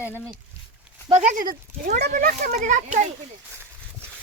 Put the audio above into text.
बघायचं एवढं पण लक्षामध्ये राहत नाही.